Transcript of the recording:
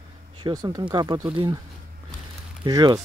Și eu sunt în capătul din jos.